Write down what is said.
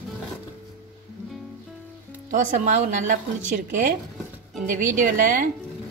தோசை மாவு நல்லா புளிச்சிருக்கு. இந்த வீடியோவில்.